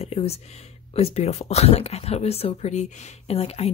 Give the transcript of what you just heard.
It was beautiful. Like, I thought it was so pretty, and like I